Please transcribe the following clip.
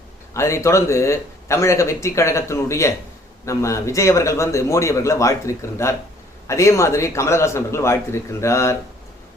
அதனைத் தொடர்ந்து தமிழக வெற்றி கழகத்தினுடைய நம்ம விஜய் அவர்கள் வந்து மோடி அவர்களை வாழ்த்திருக்கின்றார். அதே மாதிரி கமலஹாசன் அவர்கள் வாழ்த்திருக்கின்றார்.